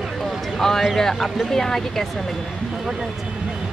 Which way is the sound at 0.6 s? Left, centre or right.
Centre.